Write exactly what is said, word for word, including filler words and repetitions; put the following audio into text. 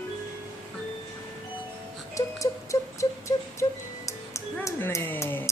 จุ๊บจุ๊บจุ๊บจุ๊บจุ๊บจุ๊บนั่นแน่